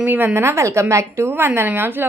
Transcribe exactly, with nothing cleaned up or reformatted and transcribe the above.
Me Vandana, welcome back to Vandana.